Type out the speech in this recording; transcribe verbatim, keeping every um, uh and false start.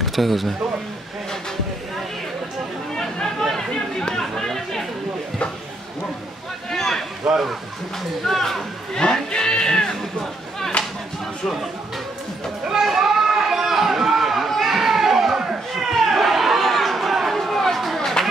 Хто його знає?